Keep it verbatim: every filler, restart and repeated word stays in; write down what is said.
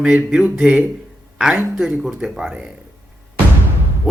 বিরুদ্ধে আইন তৈরি করতে পারে।